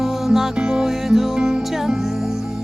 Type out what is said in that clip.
Yoluna koydum canı.